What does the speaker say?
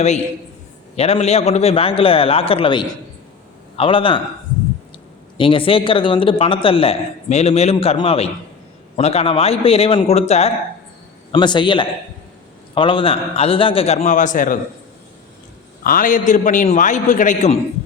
வை, இடம் இல்லையா கொண்டு போய் பேங்க்கில் லாக்கரில் வை, அவ்வளோதான். நீங்கள் சேர்க்கறது வந்துட்டு பணத்தை அல்ல, மேலும் மேலும் கர்மாவை. உனக்கான வாய்ப்பை இறைவன் கொடுத்தார், நம்ம செய்யலை, அவ்வளவுதான். அதுதான் இங்கே கர்மாவாக சேர்றது. ஆலய திருப்பணியின் வாய்ப்பு கிடைக்கும்.